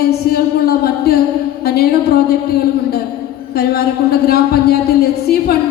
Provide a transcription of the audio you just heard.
SCകൾക്കുള്ള മറ്റ് അനേക പ്രോജക്റ്റുകളുമുണ്ട്. കരുവാരക്കുണ്ട് ഗ്രാമപഞ്ചായത്തിൽ SC fund.